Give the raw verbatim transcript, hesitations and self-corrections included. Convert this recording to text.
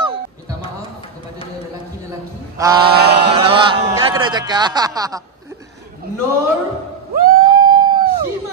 Minta maaf kepada lelaki-lelaki. Ah, nampak? Kan aku dah cakap. Nur. Shima.